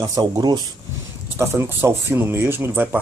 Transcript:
Sal grosso, está fazendo com sal fino mesmo, ele vai passar.